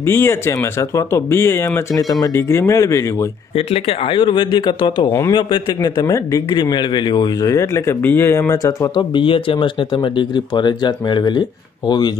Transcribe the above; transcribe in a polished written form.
BHMS અથવા તો બીએએમએસની તમે ડિગ્રી મેળવેલી હોય, એટલે કે આયુર્વેદિક અથવા તો હોમિયોપેથિકની તમે ડિગ્રી મેળવેલી હોવી જોઈએ. એટલે કે બીએએમએસ અથવા તો બીએચએમએસની તમે ડિગ્રી ફરજિયાત મેળવેલી હોવી જોઈએ.